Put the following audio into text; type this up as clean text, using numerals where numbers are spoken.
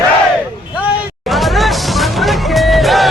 Bharat Mata.